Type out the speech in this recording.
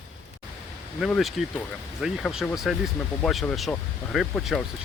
Невеличкі ітоги. Заїхавши в оцей ліс, ми побачили, що гриб почався.